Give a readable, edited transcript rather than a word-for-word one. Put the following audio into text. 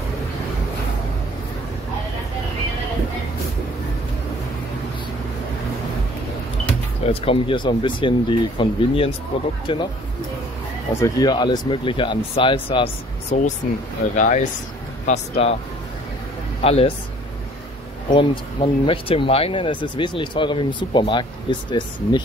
So, jetzt kommen hier so ein bisschen die Convenience-Produkte noch. Also hier alles Mögliche an Salsas, Soßen, Reis, Pasta, alles. Und man möchte meinen, es ist wesentlich teurer wie im Supermarkt, ist es nicht.